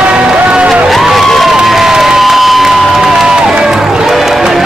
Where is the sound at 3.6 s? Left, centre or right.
Centre.